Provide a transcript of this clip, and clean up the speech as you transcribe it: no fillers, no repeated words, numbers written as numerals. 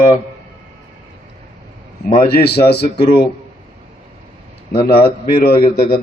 ಮಾಜಿ ಶಾಸಕರು, ನನ್ನ ಆತ್ಮೀಯರು ಆಗಿರ್ತಕ್ಕಂಥ.